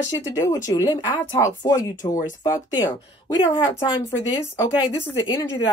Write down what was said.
Shit to do with you. I talk for you, Taurus. Fuck them. We don't have time for this, okay? This is the energy that